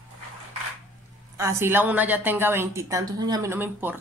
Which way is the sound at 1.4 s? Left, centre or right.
Centre.